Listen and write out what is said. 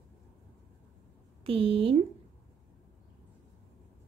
3।